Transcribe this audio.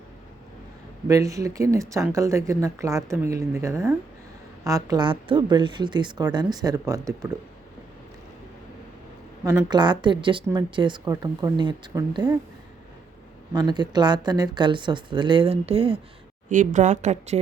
బెల్ట్లకి నేను చంకల దగ్గర నాకు క్లాత్ మిగిలింది కదా, ఆ క్లాత్ బెల్ట్లు తీసుకోవడానికి సరిపోద్ది. ఇప్పుడు మనం క్లాత్ అడ్జస్ట్మెంట్ చేసుకోవటం కూడా నేర్చుకుంటే మనకి క్లాత్ అనేది కలిసి వస్తుంది. లేదంటే ఈ బ్రా కట్.